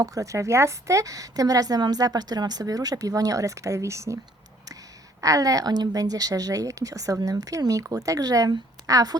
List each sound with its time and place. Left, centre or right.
0.0 s a woman's voice: right
5.2 s a woman's voice: right